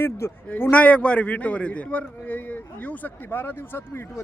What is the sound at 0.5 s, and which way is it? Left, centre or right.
Speech, centre.